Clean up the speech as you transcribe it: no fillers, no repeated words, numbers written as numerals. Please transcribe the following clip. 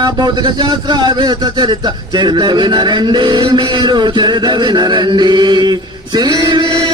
భౌతిక శాస్త్రవేత్త చరిత్ర చరిత్ర వినరండి, మీరు చరిత్ర వినరండి. సివి.